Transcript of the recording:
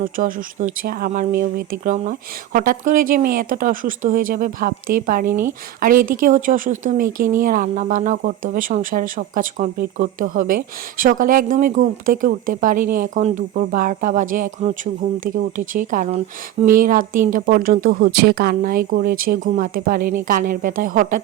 হচ্ছে অসুস্থ হচ্ছে, আমার মেয়েও ব্যতিক্রম নয়। হঠাৎ করে যে মেয়ে এতটা অসুস্থ হয়ে যাবে ভাবতেই পারিনি। আর এদিকে হচ্ছে অসুস্থ মেয়েকে নিয়ে রান্না বান্নাও করতে হবে, সংসারে সব কাজ কমপ্লিট করতে হবে। সকালে একদমই ঘুম থেকে উঠতে পারিনি, এখন দুপুর 12টা বাজে, এখন হচ্ছে ঘুম থেকে উঠেছি, কারণ মেয়ে রাত 3টা পর্যন্ত হচ্ছে কান্নাই করেছে, ঘুমাতে পারেনি কানের ব্যথায়। হঠাৎ।